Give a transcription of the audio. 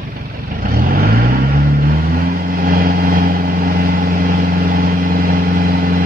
(no speech)